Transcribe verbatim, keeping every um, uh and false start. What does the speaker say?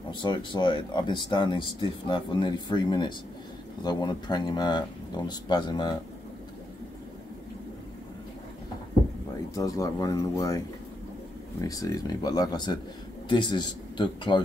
I'm so excited. I've been standing stiff now for nearly three minutes because I want to prang him out. I want to spaz him out. But he does like running away when he sees me. But like I said, this is the closest.